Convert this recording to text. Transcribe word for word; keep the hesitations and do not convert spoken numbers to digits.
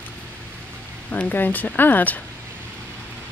I'm going to add.